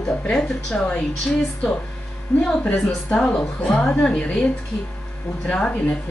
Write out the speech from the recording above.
Pretrčala i često neoprezno stala u hladan i retki, u travi.